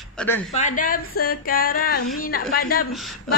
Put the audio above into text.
Ada. Padam sekarang. Mi nak padam.